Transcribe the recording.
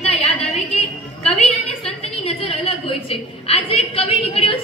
યાદ આવે કે કવિ અને સંતની નજર અલગ હોય છે. આજે એક કવિ નીકળ્યો.